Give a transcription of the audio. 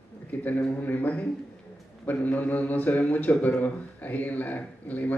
Aquí tenemos una imagen. Bueno, no se ve mucho, pero ahí en la imagen.